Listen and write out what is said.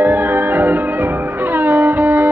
(no speech)